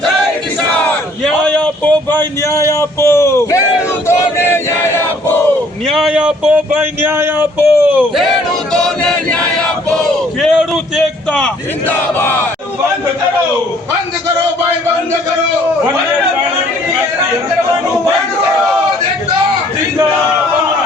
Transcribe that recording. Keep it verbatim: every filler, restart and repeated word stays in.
જય કિસાન. ન્યાય આપો ભાઈ, ન્યાય આપો. ખેડૂતોને ન્યાય આપો. ન્યાય આપો ભાઈ, ન્યાય આપો. ખેડૂતોને ન્યાય આપો. ખેડૂત એકતા જિંદાબાદ. બંધ કરો. બંધ કરો ભાઈ, બંધ કરો. વન્ય પ્રાણીઓની ત્રાસદી હેરાન કરવાનું બંધ કરો. એકતા જિંદાબાદ.